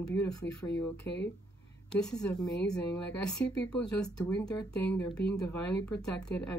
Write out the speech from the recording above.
Beautifully for you, okay? This is amazing. Like, I see people just doing their thing. They're being divinely protected, and